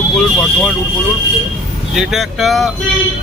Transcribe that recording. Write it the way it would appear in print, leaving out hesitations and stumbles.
বলুন, বর্ধমান রুট বলুন, যেটা একটা।